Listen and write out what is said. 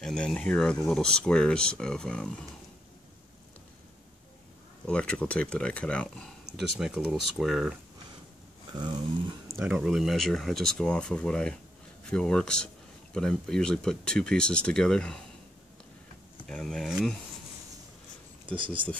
And then here are the little squares of electrical tape that I cut out. Just make a little square. I don't really measure. I just go off of what I feel works. But I usually put two pieces together. And then this is the